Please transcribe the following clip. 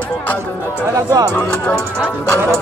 Vai.